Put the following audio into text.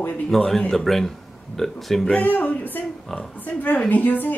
No, I mean the brand, the same brand. Yeah, same brand. We've been using it.